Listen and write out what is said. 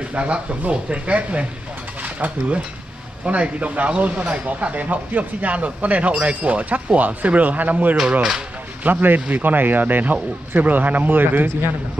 Đang lắp chống đổ trên két này, các thứ ấy. Con này thì độc đáo hơn, con này có cả đèn hậu tiếp xi nhan rồi. Con đèn hậu này của chắc của CBR 250RR lắp lên, vì con này đèn hậu CBR 250 với.